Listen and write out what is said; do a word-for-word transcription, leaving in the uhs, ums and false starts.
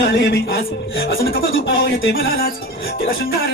आले मी आज, असं नका बघू अहो येते मला लाज, केला शृंगार.